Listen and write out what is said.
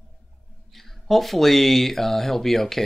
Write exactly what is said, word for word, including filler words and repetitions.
Hopefully, uh, he'll be okay.